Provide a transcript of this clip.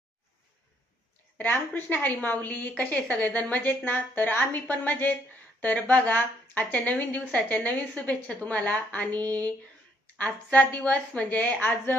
रामकृष्ण हरी माऊली, कसे सगळेजण मजेत ना? तर आम्ही पण मजेत. तर बघा, आजच्या नवीन दिवसाच्या नवीन शुभेच्छा तुम्हाला. आणि आजचा दिवस म्हणजे आज.